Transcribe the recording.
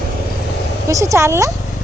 खुशी चालला.